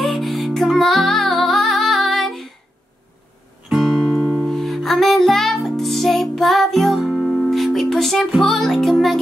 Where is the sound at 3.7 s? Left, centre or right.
Centre.